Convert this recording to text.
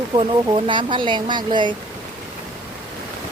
ทุกคนโอ้โห น้ำพัดแรงมากเลย